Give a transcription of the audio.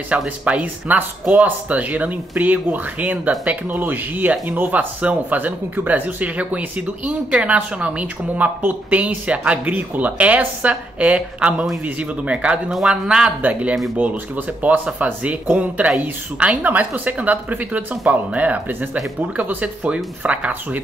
Desse país nas costas, gerando emprego, renda, tecnologia, inovação, fazendo com que o Brasil seja reconhecido internacionalmente como uma potência agrícola. Essa é a mão invisível do mercado e não há nada, Guilherme Boulos, que você possa fazer contra isso. Ainda mais que você é candidato à Prefeitura de São Paulo, né? A presidência da República, você foi um fracasso.